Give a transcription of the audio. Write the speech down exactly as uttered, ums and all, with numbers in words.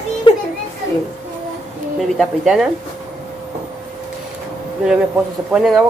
Sí. Bebita pitana. Pero mi esposo se pone en agua.